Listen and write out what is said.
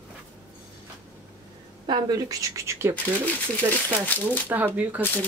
Ben böyle küçük küçük yapıyorum. Sizler isterseniz daha büyük hazırlayabilirsiniz.